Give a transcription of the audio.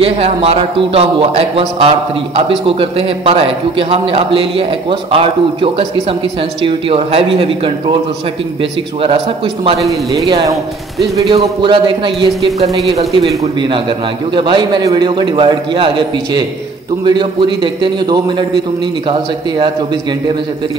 ये है हमारा टूटा हुआ एक्वस R3। अब इसको करते हैं पर है, क्योंकि हमने अब ले लिया एक्वस R2। चौकस किस्म की सेंसिटिविटी और heavy heavy controls और सेटिंग बेसिक्स वगैरह सब कुछ तुम्हारे लिए ले गया हूँ। तो इस वीडियो को पूरा देखना, ये स्किप करने की गलती बिल्कुल भी ना करना, क्योंकि भाई मैंने वीडियो को डिवाइड किया आगे पीछे। तुम वीडियो पूरी देखते नहीं हो, 2 मिनट भी तुम नहीं निकाल सकते यार 24 घंटे में से। फिर।